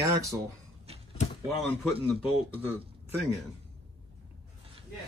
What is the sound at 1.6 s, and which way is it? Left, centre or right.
A man's voice, centre.